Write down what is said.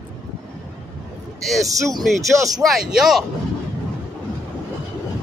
It suit me just right, y'all.